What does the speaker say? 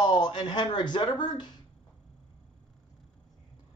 And Henrik Zetterberg.